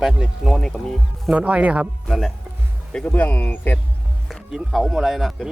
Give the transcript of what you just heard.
ไปนี่โน่นนี่ก็มี โนนอ้อยเนี่ยครับ นั่นแหละ เป็นกระเบื้องเสร็จ ดินเผาหมดอะไรนะจะมี